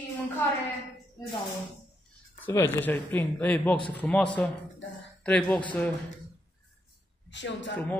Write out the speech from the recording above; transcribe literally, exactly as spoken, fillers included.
Mâncare le dau. Se vede așa, e plin, e boxă frumoasă, Da. Trei boxe Și eu țară. Frumos.